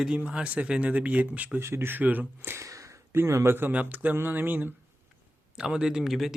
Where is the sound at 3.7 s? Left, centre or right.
Right.